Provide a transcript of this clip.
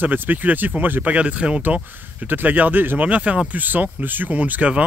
Ça va être spéculatif pour moi, je l'ai pas gardé très longtemps. Je vais peut-être la garder, j'aimerais bien faire un plus 100 dessus, qu'on monte jusqu'à 20.